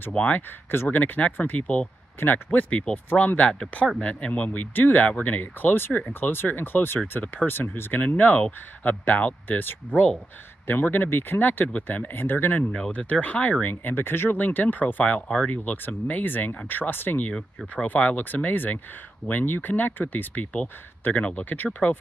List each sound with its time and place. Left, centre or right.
0.1 s speech: left
2.1 s speech: left
8.2 s speech: left
12.7 s speech: centre
15.2 s speech: centre
15.5 s speech: left